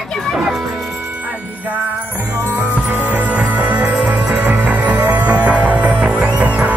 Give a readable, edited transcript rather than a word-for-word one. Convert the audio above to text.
ありがとう。